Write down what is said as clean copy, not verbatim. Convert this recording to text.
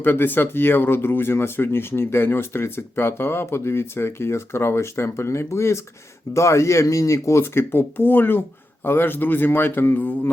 50 євро, друзі, на сьогоднішній день. Ось 35 А, подивіться, який яскравий штемпельний блиск. Да, є міні-коцки по полю, але ж, друзі, майте на